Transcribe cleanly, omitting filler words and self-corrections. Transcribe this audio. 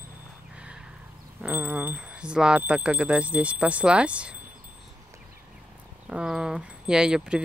Злата, когда здесь паслась, я ее привезла.